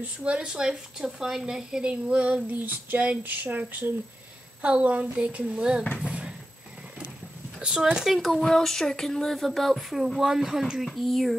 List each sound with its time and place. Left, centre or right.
0.0 s a woman's voice: right
2.5 s speech: right
4.6 s a woman's voice: right
7.6 s speech: centre